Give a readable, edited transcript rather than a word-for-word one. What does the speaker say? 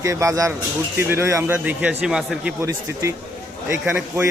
বাজার ঘুরতে বেরোই, আমরা দেখে আসি মাছের কি পরিস্থিতি। এইখানে কই।